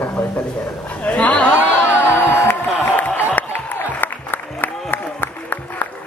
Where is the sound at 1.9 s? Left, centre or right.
Left.